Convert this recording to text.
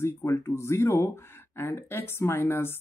Equal to 0 and x minus